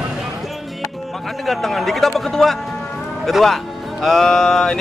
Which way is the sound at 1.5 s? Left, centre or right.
Centre.